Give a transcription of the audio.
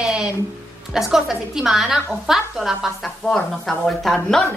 La scorsa settimana ho fatto la pasta a forno stavolta, non